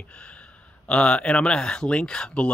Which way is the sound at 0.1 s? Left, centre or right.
Centre.